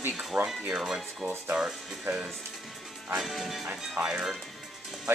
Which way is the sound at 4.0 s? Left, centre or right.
Right.